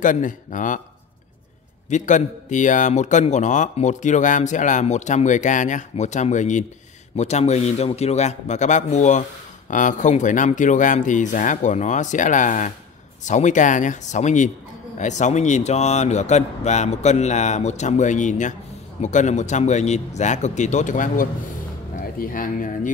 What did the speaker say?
Cân này, đó. Vít cân thì một cân của nó 1 kg sẽ là 110k nhá, 110.000. 110.000 cho 1 kg. Và các bác mua 0,5 kg thì giá của nó sẽ là 60k nhá, 60.000. Đấy, 60.000 cho nửa cân và một cân là 110.000 nhá. Một cân là 110.000, giá cực kỳ tốt cho các bác luôn. Đấy, thì hàng như.